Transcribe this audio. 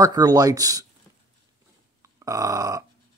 Marker lights.